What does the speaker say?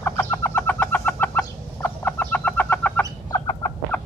(no speech)